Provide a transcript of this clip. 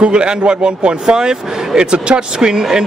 Google Android 1.5. It's a touchscreen.